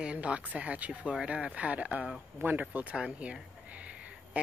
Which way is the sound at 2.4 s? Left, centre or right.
Right.